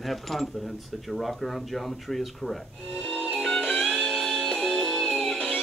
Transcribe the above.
Have confidence that your rocker arm geometry is correct.